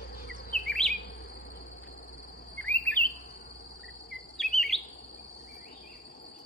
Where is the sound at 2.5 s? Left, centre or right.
Centre.